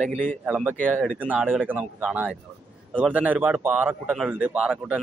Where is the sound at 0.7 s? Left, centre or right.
Centre.